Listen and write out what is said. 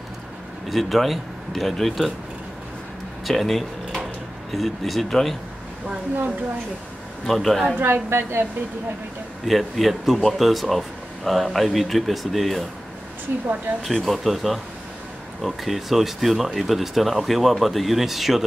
Is it dry? Dehydrated? Check any. Is it dry? Not One, two, dry. Three. Not dry. Not dry, but a bit dehydrated. You had two bottles of IV drip yesterday. Yeah. Three bottles. Three bottles, huh? Okay, so it's still not able to stand up. Okay, what about the urine? Show the